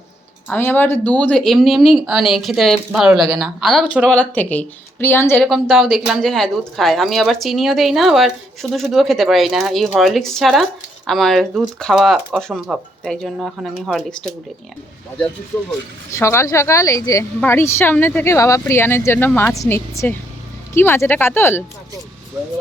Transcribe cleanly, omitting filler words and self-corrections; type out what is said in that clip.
আমি আবার দুধ এমনি এমনি মানে খেতে ভালো লাগে না, আগা ছোটোবেলার থেকেই। প্রিয়ান যেরকম তাও দেখলাম যে হ্যাঁ দুধ খায়, আমি আবার চিনিও দেই না, আবার শুধু শুধুও খেতে পারি না। এই হরলিক্স ছাড়া আমার দুধ খাওয়া অসম্ভব, তাই জন্য এখন আমি হরলিক্সটা গুলে নিয়ে। সকাল সকাল এই যে বাড়ির সামনে থেকে বাবা প্রিয়ানের জন্য মাছ নিচ্ছে। কি মাছ এটা? কাতল?